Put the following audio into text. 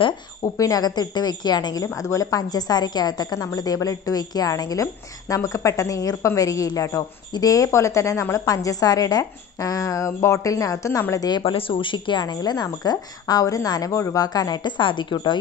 ഉപ്പിനകത്ത് ഇട്ട് വെക്കുകയാണെങ്കിലും അതുപോലെ പഞ്ചസാരയ്ക്കകത്തൊക്കെ നമ്മൾ ഇതേപോലെ ഇട്ട് വെക്കുകയാണെങ്കിലും നമുക്ക് പെട്ടെന്ന് ഈർപ്പം വരികയില്ല കേട്ടോ. ഇതേപോലെ തന്നെ നമ്മൾ പഞ്ചസാരയുടെ ബോട്ടിലിനകത്ത് നമ്മൾ ഇതേപോലെ സൂക്ഷിക്കുകയാണെങ്കിൽ നമുക്ക് ആ ഒരു നനവ് ഒഴിവാക്കാനായിട്ട് സാധിക്കും കേട്ടോ.